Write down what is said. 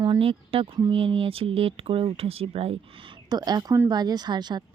অনেকটা ঘুমিয়ে নিয়েছি, লেট করে উঠেছি প্রায়। তো এখন বাজে 7:30।